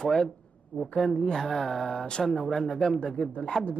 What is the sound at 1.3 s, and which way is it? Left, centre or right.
A woman's voice, centre.